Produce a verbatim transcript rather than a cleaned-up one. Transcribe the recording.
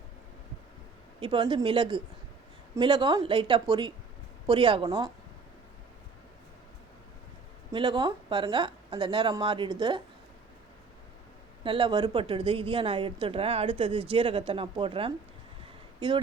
இப்போ வந்து மிளகு மிளகும் லைட்டாக பொரி பொரியாகணும். மிளகும் பாருங்கள் அந்த நேரம் மாறிடுது, நல்லா வறுபட்டுடுது. இதையும் நான் எடுத்துடுறேன். அடுத்தது ஜீரகத்தை நான் போடுறேன். இதோட.